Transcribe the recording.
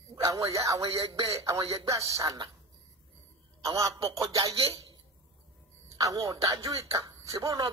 Àwọn ìyá ẹgbẹ́ àṣànà, àwọn apọkọjáyé, àwọn ọ̀dájú ìkà, ṣèbóun náà.